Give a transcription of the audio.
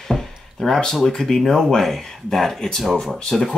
There absolutely could be no way that it's over. So the